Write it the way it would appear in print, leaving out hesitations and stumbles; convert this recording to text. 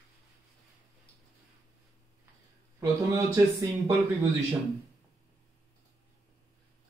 প্রথমে হচ্ছে simple preposition.